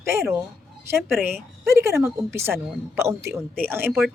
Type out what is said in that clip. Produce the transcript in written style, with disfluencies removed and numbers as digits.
Pero, syempre, pwede ka na mag-umpisa nun, paunti-unti. Ang importante,